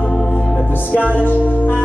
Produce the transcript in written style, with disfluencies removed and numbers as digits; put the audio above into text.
Let the Scottish.